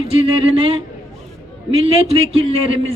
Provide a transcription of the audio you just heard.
Temsilcilerine, milletvekillerimize.